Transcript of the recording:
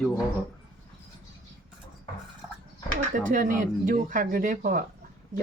อยู่เขาก็ โอ้แต่เทื่อนี้อยู่คักอยู่เด้พ่อ